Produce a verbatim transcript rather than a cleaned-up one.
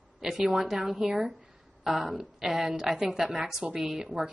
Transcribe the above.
if you want down here. Um, and I think that Max will be working.